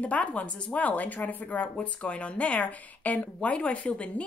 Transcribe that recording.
The bad ones as well, and trying to figure out what's going on there and why do I feel the